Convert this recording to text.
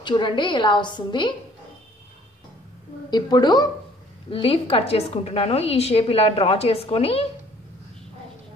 చూడండి ఇలా వస్తుంది. ఇప్పుడు లీఫ్ కట్ చేసుకుంటున్నాను. ఈ షేప్ ఇలా డ్రా చేసుకొని.